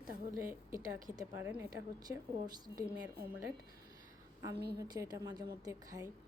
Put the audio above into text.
তাহলে এটা খেতে পারেন। এটা হচ্ছে ওটস ডিমের অমলেট। আমি হচ্ছে এটা মাঝে মধ্যে খাই।